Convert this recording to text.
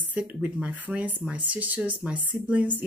Sit with my friends, my sisters, my siblings.